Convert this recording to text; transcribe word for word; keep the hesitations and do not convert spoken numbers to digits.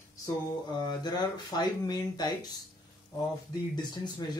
So uh, there are five main types of the distance measure.